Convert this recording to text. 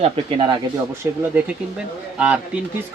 আপনি কেনার আগে দিয়ে অবশ্যই এগুলো দেখে কিনবেন। আর 3 পিস।